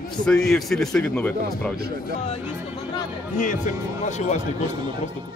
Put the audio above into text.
Всі ліси відновити насправді. Ні, це наші власні кошти, ми просто.